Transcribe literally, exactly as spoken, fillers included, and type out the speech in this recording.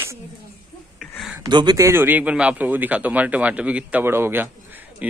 धूप भी तेज हो रही है। एक बार मैं आप लोगों को दिखाता हूँ हमारे टमाटर भी कितना बड़ा हो गया।